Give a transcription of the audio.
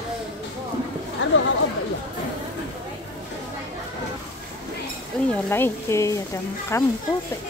Wb yuav laib ces yuav rov qab mus puag pem.